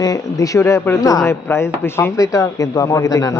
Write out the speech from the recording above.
দেশীয় ডায়াপারের তুলনায় প্রাইস বেশি, কিন্তু আপনাকে দেখতে।